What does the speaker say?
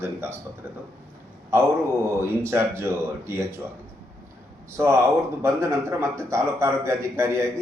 ಸಾರ್ವಜನಿಕ ಆಸ್ಪತ್ರೆದು ಅವರು incharge THO ಆಗಿದ್ದರು. ಸೊ ಅವ್ರದ್ದು ಬಂದ ನಂತರ ಮತ್ತೆ ತಾಲೂಕು ಆರೋಗ್ಯಾಧಿಕಾರಿಯಾಗಿ.